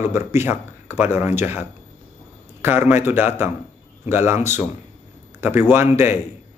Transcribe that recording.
Berpihak kepada orang jahat. Karma itu datang, nggak langsung. Tapi one day,